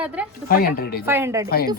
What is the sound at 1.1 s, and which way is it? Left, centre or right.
Speech, centre.